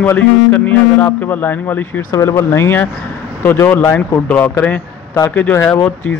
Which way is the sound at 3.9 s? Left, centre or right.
Left.